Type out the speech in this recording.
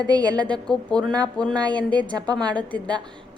ಎಲ್ಲದಕ್ಕೂ ಪೂರ್ಣ ಪೂರ್ಣ ಎಂದೇ ಜಪ ಮಾಡುತ್ತಿದ್ದ.